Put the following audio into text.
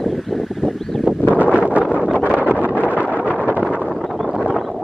(no speech)